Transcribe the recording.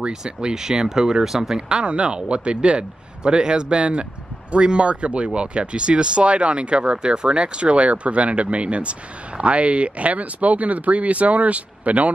Recently shampooed or something. I don't know what they did, but it has been remarkably well kept. You see the slide awning cover up there for an extra layer of preventative maintenance. I haven't spoken to the previous owners, but don't